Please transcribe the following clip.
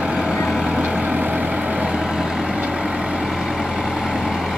(no speech)